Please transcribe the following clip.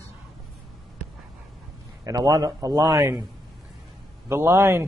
And I want to align the line.